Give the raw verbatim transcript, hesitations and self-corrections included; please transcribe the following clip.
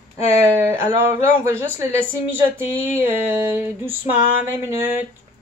Euh, alors là, on va juste le laisser mijoter euh, doucement, vingt minutes.